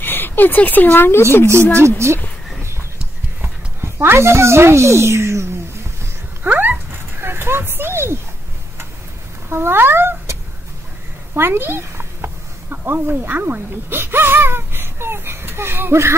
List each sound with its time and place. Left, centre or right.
0.0 s a sound: left
0.8 s speech: left
1.8 s a child's voice: right
3.8 s a child's voice: right
6.4 s dog: right
6.9 s a sound: right
9.5 s speech: right
11.3 s cat: right
12.8 s speech: right